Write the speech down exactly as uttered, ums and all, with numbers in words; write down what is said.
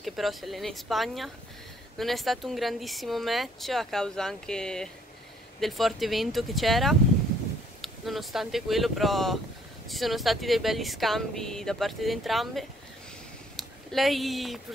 Che però si allena in Spagna. Non è stato un grandissimo match a causa anche del forte vento che c'era. Nonostante quello, però, ci sono stati dei belli scambi da parte di entrambe. Lei.